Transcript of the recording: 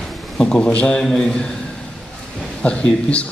Многоуважаемый архиепископ.